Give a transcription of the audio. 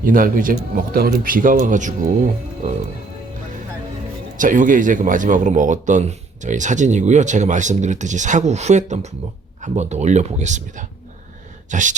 이날도 이제 먹다가 좀 비가 와가지고 자, 요게 이제 그 마지막으로 먹었던 저희 사진이고요. 제가 말씀드렸듯이 사고 후했던 품목 한번 더 올려보겠습니다. 자,